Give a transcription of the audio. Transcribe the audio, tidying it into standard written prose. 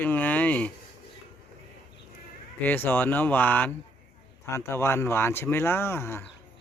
ยังไง เกสรน้ำหวาน ทานตะวันหวานใช่ไหมล่ะ?